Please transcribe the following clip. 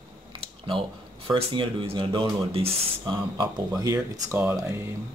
Now, first thing you gotta do is gonna download this app over here. It's called